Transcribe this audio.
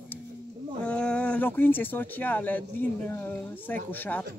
Locuințe sociale din secolul